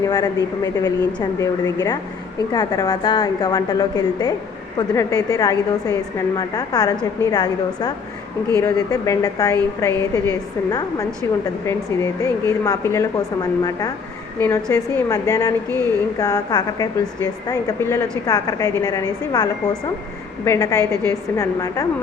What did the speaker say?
శనివారం దీపం అయితే వెలిగించాను దేవుడి దగ్గర. ఇంకా ఆ తర్వాత ఇంకా వంటలోకి వెళ్తే పొద్దునట్టయితే రాగి దోశ వేసిన అనమాట, కారం చట్నీ రాగి దోశ. ఇంకా ఈరోజు అయితే బెండకాయ ఫ్రై అయితే చేస్తున్నా, మంచిగా ఉంటుంది ఫ్రెండ్స్ ఇదైతే. ఇంకా ఇది మా పిల్లల కోసం అనమాట. నేను వచ్చేసి మధ్యాహ్నానికి ఇంకా కాకరకాయ పులుసు చేస్తా. ఇంకా పిల్లలు వచ్చి కాకరకాయ తినరనేసి వాళ్ళ కోసం బెండకాయ అయితే చేస్తున్నా అనమాట.